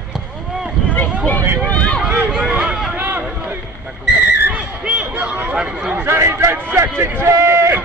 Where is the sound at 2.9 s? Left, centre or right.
Right.